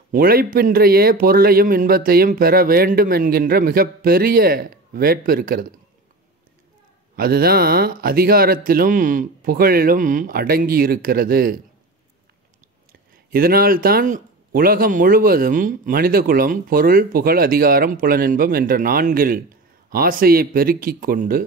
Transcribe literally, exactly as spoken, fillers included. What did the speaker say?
உழைப்பின்றியே பொருளையும் இன்பத்தையும் பெற வேண்டும் என்கின்ற மிகப்பெரிய வேட்பு இருக்கிறது. அதுதான் அதிகாரத்திலும் புகழிலும் அடங்கி இருக்கிறது. இதனால்தான் உலகம் முழுவதும் மனிதகுலம் பொருள், புகழ், அதிகாரம், புலனின்பம் என்ற நான்கில் ஆசையை பெருக்கிக் கொண்டு.